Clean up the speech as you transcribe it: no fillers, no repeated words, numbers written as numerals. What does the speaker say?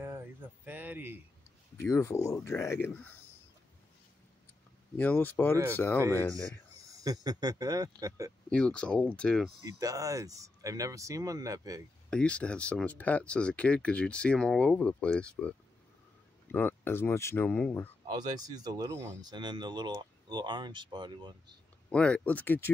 Yeah, he's a fatty. Beautiful little dragon. Yellow spotted salamander. He looks old too. He does. I've never seen one that big. I used to have some as pets as a kid because you'd see them all over the place, but not as much no more. All I see is the little ones and then the little orange spotted ones. All right, let's get you.